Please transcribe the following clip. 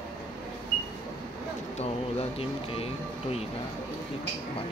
直到2點幾到而家。